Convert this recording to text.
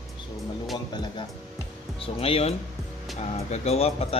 So maluwang talaga. So ngayon, gagawa pa tayo.